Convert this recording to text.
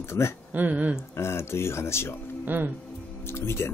とね、うんうん。という話を見て。